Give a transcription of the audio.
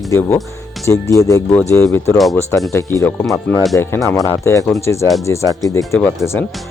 দেব, check দিয়ে দেখব যে ভেতরে অবস্থানটা কী রকম। আপনারা দেখেন আমার হাতে এখন যে চাকটি দেখতে পাচ্তেছেন,